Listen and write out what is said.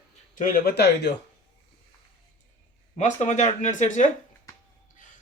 જોઈ લો, બતાવી દો. મસ્ત મજાનો ડિનર સેટ છે.